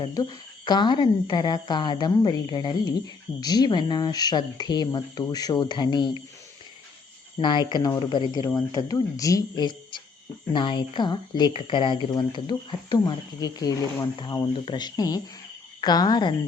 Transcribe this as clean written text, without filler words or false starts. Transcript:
ಕಾರಂತರ ಕಾದಂಬರಿಗಳಲ್ಲಿ ಜೀವನ, ಶ್ರದ್ಧೆ ಮತ್ತು ಶೋಧನೆ. ನಾಯಕನವರು ಬರೆದಿರುವಂಥದ್ದು, GH ನಾಯಕ ಲೇಖಕರಾಗಿರುವಂಥದ್ದು. 10 ಮಾರ್ಕಿಗೆ ಕೇಳಿರುವಂತಹ ಒಂದು ಪ್ರಶ್ನೆ. ಕಾರಂತ.